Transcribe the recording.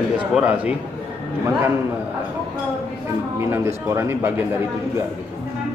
Diaspora sih, cuman kan Minang Diaspora ini bagian dari itu juga gitu.